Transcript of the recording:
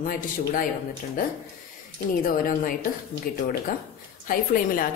നന്നായിട്ട് ചൂടായി വന്നിട്ടുണ്ട്. ഇനി ഇത് ഓരോന്നായിട്ട് നമുക്ക് ഇട്ട് കൊടുക്കാം. ഹൈ ഫ്ലെയിമിലാക്കി.